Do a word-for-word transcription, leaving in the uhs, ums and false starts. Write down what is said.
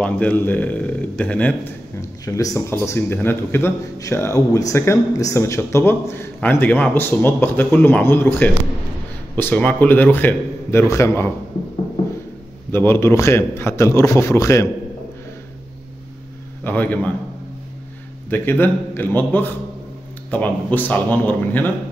طبعا ده الدهانات عشان لسه مخلصين دهانات وكده. شقه أول سكن لسه متشطبه. عندي يا جماعة بصوا المطبخ ده كله معمول رخام. بصوا يا جماعة كل ده رخام، ده رخام اهو، ده برضو رخام، حتى الارفف رخام اهو يا جماعة. ده كده المطبخ، طبعا بتبص على منور من هنا.